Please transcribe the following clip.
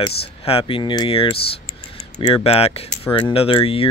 Guys, Happy New Year's. We are back for another year.